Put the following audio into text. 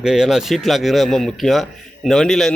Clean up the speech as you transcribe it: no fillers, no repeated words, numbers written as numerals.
ஏன்னா சீட் லாக்குங்கிறது ரொம்ப முக்கியம் இந்த வண்டியில்.